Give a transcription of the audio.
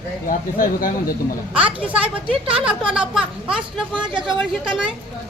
आपले साहेब काय म्हणतात तुम्हाला? आतली साहेब ती टालाव टोलाव पा असलं माझ्याजवळ हे का नाही.